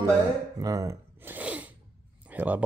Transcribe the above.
Bad. All right. Hell, I